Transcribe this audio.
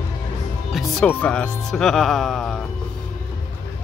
It's so fast.